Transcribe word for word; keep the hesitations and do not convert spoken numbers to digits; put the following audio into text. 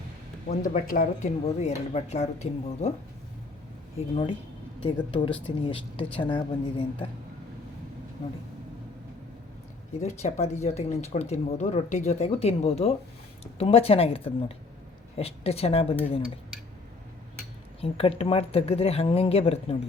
ಒಂದು ಬಟ್ಲಾರು ತಿನ್ಬೋದು, ಎರಡು ಬಟ್ಲಾರು ತಿನ್ಬೋದು. ಈಗ ನೋಡಿ, ತೆಗೆದು ತೋರಿಸ್ತೀನಿ ಎಷ್ಟು ಚೆನ್ನಾಗಿ ಬಂದಿದೆ ಅಂತ. ನೋಡಿ, ಇದು ಚಪಾತಿ ಜೊತೆಗೆ ನೆಂಚ್ಕೊಂಡು ತಿನ್ಬೋದು, ರೊಟ್ಟಿ ಜೊತೆಗೂ ತಿನ್ಬೋದು. ತುಂಬ ಚೆನ್ನಾಗಿರ್ತದೆ ನೋಡಿ, ಎಷ್ಟು ಚೆನ್ನಾಗಿ ಬಂದಿದೆ ನೋಡಿ. ಹಿಂಗೆ ಕಟ್ ಮಾಡಿ ತೆಗೆದ್ರೆ ಹಂಗಂಗೆ ಬರುತ್ತೆ ನೋಡಿ.